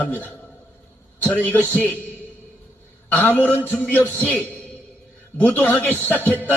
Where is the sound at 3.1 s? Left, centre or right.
Left.